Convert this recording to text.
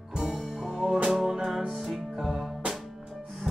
心なしか。